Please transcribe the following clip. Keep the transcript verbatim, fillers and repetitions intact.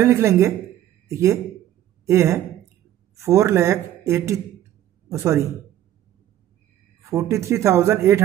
लिख लेंगे। देखिए ये है four lakh eighty sorry forty three thousand eight.